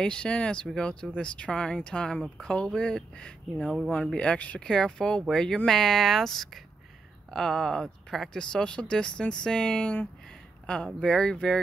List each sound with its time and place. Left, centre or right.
0.0 s speech: left
3.5 s speech: centre
3.9 s speech: left
4.6 s speech: centre
11.0 s speech: centre